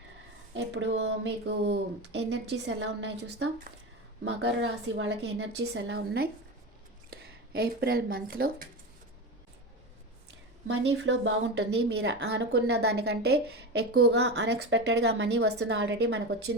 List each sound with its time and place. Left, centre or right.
0.5 s speech: right
10.7 s speech: right